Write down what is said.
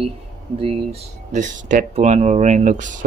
This Deadpool and Wolverine looks so.